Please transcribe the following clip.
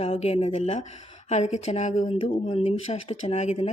ಶಾವಿಗೆ ಅನ್ನೋದೆಲ್ಲ. ಅದಕ್ಕೆ ಚೆನ್ನಾಗಿ ಒಂದು ನಿಮಿಷ ಅಷ್ಟು ಚೆನ್ನಾಗಿ ಇದನ್ನು.